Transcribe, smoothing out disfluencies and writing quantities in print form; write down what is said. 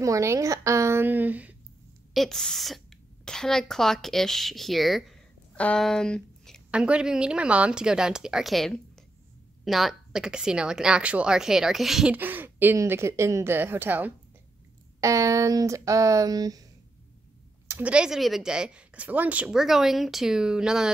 Morning. It's 10 o'clock-ish here. I'm going to be meeting my mom to go down to the arcade. Not like a casino, like an actual arcade in the hotel. And the day's gonna be a big day, because for lunch we're going to none other